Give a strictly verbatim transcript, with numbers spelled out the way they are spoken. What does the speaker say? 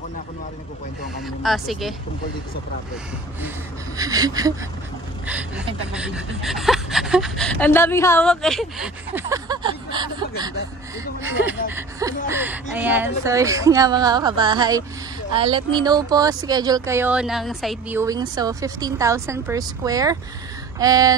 Ako na kunwari nagkukwentuhan kami Ah, sige. Tungkol dito sa property. Ang daming hawak eh. Maganda. Ito maliwanag. Kunwari, Ayan, so yun nga mga kabahay. Ah, let me know po, schedule kayo ng site viewing. So, fifteen thousand per square. And